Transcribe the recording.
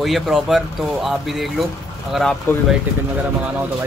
वही है प्रॉपर, तो आप भी देख लो अगर आपको भी भाई टिफ़िन वगैरह मंगाना हो तो भाई।